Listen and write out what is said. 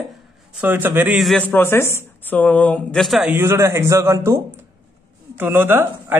So it's a very easiest process. So just I used a hexagon to know the